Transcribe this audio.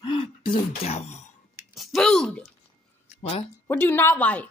Blue devil. Food. What? What do you not like?